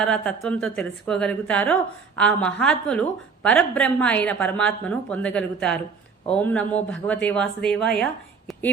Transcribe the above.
తత్వంతో తెలుసుకోగలుగుతారో ఆ మహాత్ములు పరబ్రహ్మ అయిన పరమాత్మను పొందగలుగుతారు. ఓం నమో భగవతే వాసుదేవాయ. ఈ